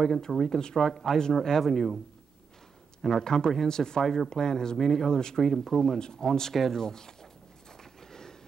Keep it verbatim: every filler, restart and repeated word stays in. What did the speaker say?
To reconstruct Eisner Avenue, and our comprehensive five-year plan has many other street improvements on schedule.